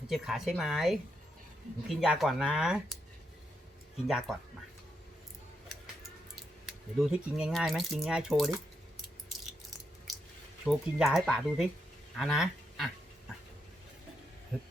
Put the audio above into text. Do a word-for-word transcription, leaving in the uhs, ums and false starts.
เจ็บขาใช่ไหม หนูกินยาก่อนนะ กินยาก่อนมา เดี๋ยวดูที่กินง่ายๆไหมกินง่ายโชว์ดิ โชว์กินยาให้ป่าดูสิเอานะอ่ะอ่ะ ฮึบ